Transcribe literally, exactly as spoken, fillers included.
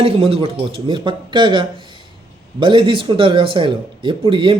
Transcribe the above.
మందు కొట్టుకోవచ్చు. మీరు పక్కాగా భలే తీసుకుంటారు వ్యవసాయంలో. ఎప్పుడు ఏం.